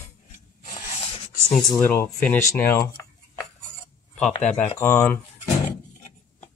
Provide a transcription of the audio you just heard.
Just needs a little finish now. Pop that back on.